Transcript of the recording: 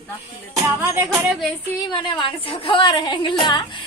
আমাদের ঘরে বেশি মানে মাংস খাওয়ার হ্যাংলা।